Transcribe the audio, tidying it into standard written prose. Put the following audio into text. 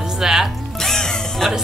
Is that? What is